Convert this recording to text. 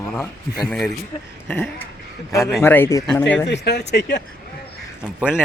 మనం కన్నగారికి. మరి అయితే ఇస్తున్నాను కదా. పోనీ.